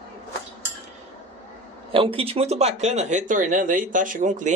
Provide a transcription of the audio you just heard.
É um kit muito bacana, retornando aí, tá? Chegou um cliente.